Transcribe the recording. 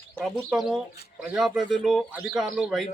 ప్రభుత్వము, ప్రజాప్రతినిధులు, అధికారులు, వైద్య.